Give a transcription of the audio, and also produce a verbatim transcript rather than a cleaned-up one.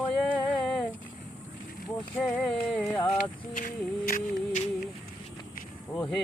হয়ে বসে আছি। ওহে।